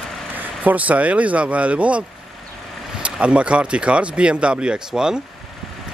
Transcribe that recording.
For sale is available at McCarthy Cars BMW X1.